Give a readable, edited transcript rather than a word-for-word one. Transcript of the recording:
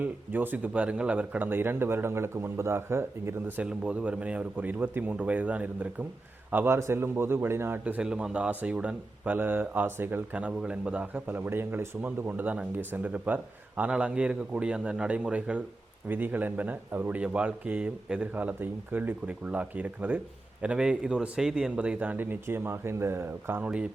யோசித்து பாருங்கள், அவர் கடந்த 2 வருடங்களுக்கு முன்பதாக இங்கிருந்து செல்லும்போது வெறுமனே அவருக்கு ஒரு 23 வயது தான் இருந்திருக்கும். அவ்வாறு செல்லும்போது வெளிநாட்டு செல்லும் அந்த ஆசையுடன் பல ஆசைகள், கனவுகள் என்பதாக பல விடயங்களை சுமந்து கொண்டுதான் அங்கே சென்றிருப்பார். ஆனால் அங்கே இருக்கக்கூடிய அந்த நடைமுறைகள், விதிகள் என்பன அவருடைய வாழ்க்கையையும் எதிர்காலத்தையும் கேள்விக்குறிக்குள்ளாக்கி இருக்கிறது. எனவே இது ஒரு செய்தி என்பதை தாண்டி நிச்சயமாக இந்த காணொலியை